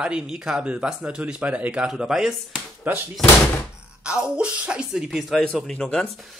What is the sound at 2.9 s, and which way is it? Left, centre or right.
Speech, right.